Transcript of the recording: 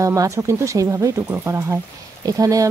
মাছও কিন্তু সেইভাবেই টুকরো করা হয়। এখানে।